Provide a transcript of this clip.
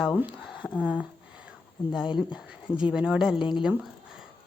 എന്തായാലും ജീവനോടെ അല്ലെങ്കിലും.